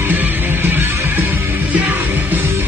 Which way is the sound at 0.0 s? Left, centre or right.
Right.